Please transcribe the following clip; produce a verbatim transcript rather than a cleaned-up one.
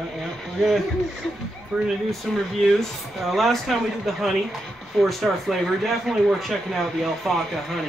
Yeah, we're gonna we're gonna do some reviews. Uh, last time we did the honey, four-star flavor. Definitely worth checking out the Alfalfa honey.